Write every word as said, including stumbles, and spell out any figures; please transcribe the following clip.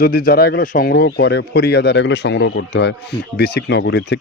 যদি যারা এগুলো সংগ্রহ করে, ফরিয়াদার এগুলো সংগ্রহ করতে হয় বেসিক নগরী থেকে।